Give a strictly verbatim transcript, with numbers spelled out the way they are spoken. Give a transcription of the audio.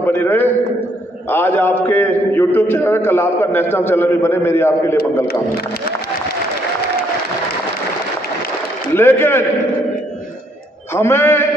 बनी रहे। आज आपके यूट्यूब चैनल, कल आपका नेशनल चैनल भी बने, मेरी आपके लिए मंगल कामना। लेकिन हमें।